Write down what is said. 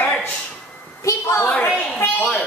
Church. People. Choir. Pray. Choir.